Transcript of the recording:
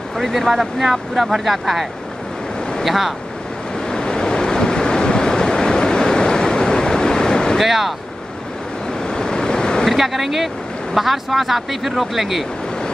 थोड़ी देर बाद अपने आप पूरा भर जाता है। यहाँ गया, फिर क्या करेंगे, बाहर श्वास आते ही फिर रोक लेंगे।